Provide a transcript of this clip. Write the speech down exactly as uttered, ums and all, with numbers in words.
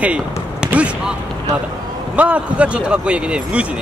無地。まだマークがちょっとかっこいいだけで無地ね。